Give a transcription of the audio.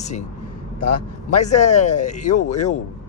Sim, tá? Mas eu